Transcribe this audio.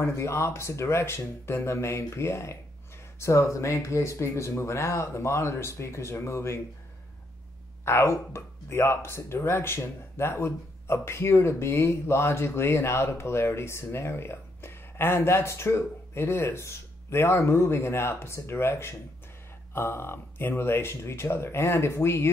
The opposite direction than the main PA. So if the main PA speakers are moving out, the monitor speakers are moving out, but the opposite direction, that would appear to be logically an out of polarity scenario. And that's true. It is. They are moving in opposite direction in relation to each other. And if we